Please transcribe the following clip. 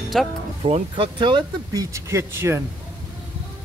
Tak. Prawn cocktail at the Beach Kitchen.